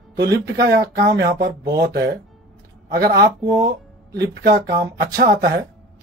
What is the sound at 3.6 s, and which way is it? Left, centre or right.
Music, centre.